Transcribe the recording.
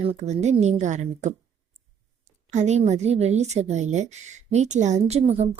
நமக்கு வந்து நீங்க ஆரம்பிக்கும். அதே மாதிரி வெள்ளி செவ்வாயில் வீட்டில் 5 முகம்.